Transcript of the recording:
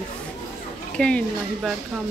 كاين الله يبارك.